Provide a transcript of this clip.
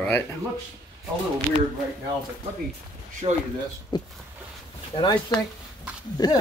Right. It looks a little weird right now, but let me show you this. And I think this.